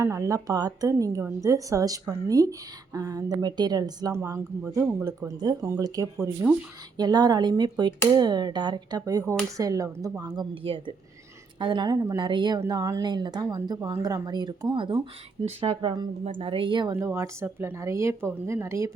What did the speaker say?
நல்லா பார்த்து நீங்கள் வந்து சர்ச் பண்ணி இந்த மெட்டீரியல்ஸ்லாம் வாங்கும்போது உங்களுக்கு வந்து உங்களுக்கே புரியும். எல்லாராலையுமே போயிட்டு டேரெக்டாக போய் ஹோல்சேலில் வந்து வாங்க முடியாது. அதனால் நம்ம நிறைய வந்து ஆன்லைனில் தான் வந்து வாங்குகிற மாதிரி இருக்கும். அதுவும் இன்ஸ்டாகிராம் இது மாதிரி நிறைய வந்து வாட்ஸ்அப்பில் நிறைய இப்போ வந்து நிறைய.